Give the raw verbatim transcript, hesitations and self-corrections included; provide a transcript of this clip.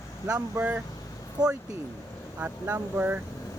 Number fourteen at number